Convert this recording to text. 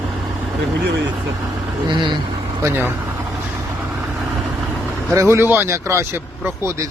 Регулюється. Угу, поняв. Регулювання краще проходить.